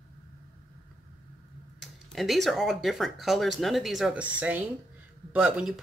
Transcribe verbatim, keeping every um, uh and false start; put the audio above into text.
And these are all different colors. None of these are the same, but when you